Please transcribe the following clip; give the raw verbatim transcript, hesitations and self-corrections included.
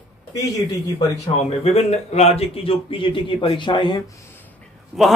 P G T की परीक्षाओं में, विभिन्न राज्य की जो P G T की परीक्षाएं हैं वहां।